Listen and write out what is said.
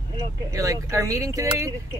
You're like, our meeting today?